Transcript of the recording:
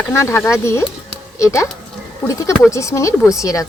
ঢাকনা ঢাকা দিয়ে এটা 20 থেকে 25 মিনিট বসিয়ে রাখবো।